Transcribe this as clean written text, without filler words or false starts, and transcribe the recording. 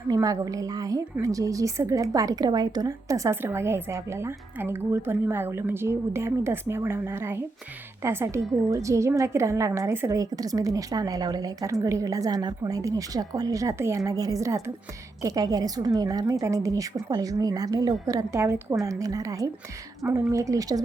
मी मागवलेला आहे. म्हणजे जी सगळ्यात बारीक रवा येतो ना, तसाच रवा घ्यायचा आहे आपल्याला. आणि गूळ पण मी मागवलं, म्हणजे उद्या मी दसम्या बनवणार आहे, त्यासाठी गूळ, जे जे मला किराणा लागणार आहे सगळे एकत्रच मी दिनेशला आणायला लावलेलं आहे. कारण गडीकडला जाणार कोण आहे, दिनेशच्या कॉलेज राहतं, यांना गॅरेज राहतं, ते काय गॅरेज सोडून येणार नाहीत आणि दिनेश पण कॉलेजहून येणार नाही लवकर आणि त्यावेळेत कोण आणून देणार आहे, म्हणून मी एक लिस्टच.